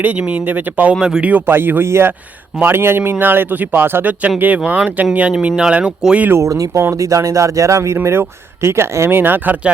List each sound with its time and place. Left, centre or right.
0.2 s speech: right
0.9 s speech: centre
1.2 s speech: right
6.4 s speech: right
8.0 s speech: right
9.0 s speech: right